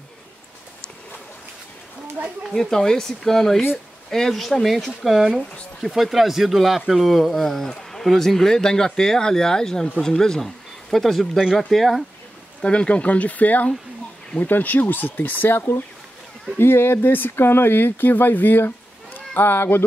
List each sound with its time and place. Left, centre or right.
2.2 s speech: right
2.5 s speech: centre
12.6 s speech: left